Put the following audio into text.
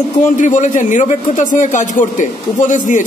মুখ্যমন্ত্রী বলেছেন নিরপেক্ষতার সঙ্গে কাজ করতে উপদেশ দিয়েছেন।